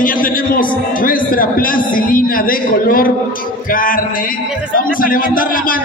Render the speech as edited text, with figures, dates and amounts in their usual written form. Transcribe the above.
Ya tenemos nuestra plastilina de color carne. Vamos a levantar la mano.